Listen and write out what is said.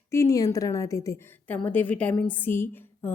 ती नियंत्रणात येते. त्यामध्ये व्हिटॅमिन सी.